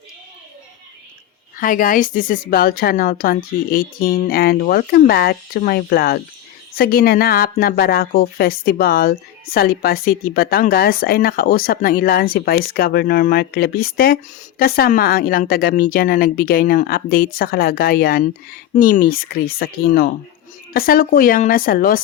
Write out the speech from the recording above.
Hi guys, this is Bell Channel 2018 and welcome back to my vlog. Sa ginanap na Barako Festival sa Lipa City, Batangas ay nakausap ng ilan si Vice Governor Mark Leviste kasama ang ilang taga-media na nagbigay ng update sa kalagayan ni Miss Kris Aquino. Kasalukuyang nasa Los